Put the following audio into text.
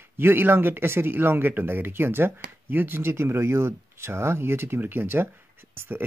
यो इलोङ्गेट, यसरी इलोङ्गेट हुँदाखेरि के हुन्छ? यो जुन चाहिँ तिम्रो यो छ, यो चाहिँ तिम्रो के हुन्छ? यस्तो।